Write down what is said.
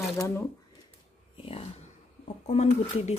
নাজানো। এয়া অকণমান ঘুটি।